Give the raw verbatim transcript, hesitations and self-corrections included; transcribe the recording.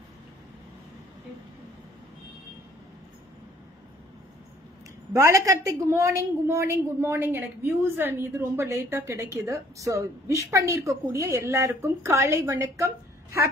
Balakarthik, good morning, good morning, good morning. எனக்கு views and இது ரொம்ப லேட்டா கிடைக்குது. ஸோ விஷ் பண்ணியிருக்கக்கூடிய எல்லாருக்கும் காலை வணக்கம்.